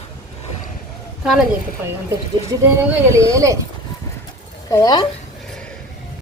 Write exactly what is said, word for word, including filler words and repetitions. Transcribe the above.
స్నానం చేస్తే అంత జిడ్డు జిడ్డు అయినా ఏలే కదా.